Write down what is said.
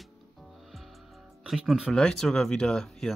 Kriegt man vielleicht sogar wieder hier.